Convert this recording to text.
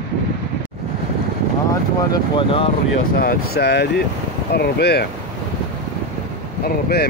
ها أنتم الاخوان الرياس هاد الساعة هادي الربيع. الربيع.